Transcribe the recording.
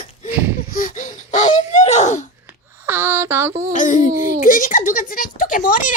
아, 힘들어. 아, 나도. 그니까 누가 쓰레기통에 머리를.